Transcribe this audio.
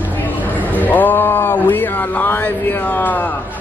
Oh, we are live here.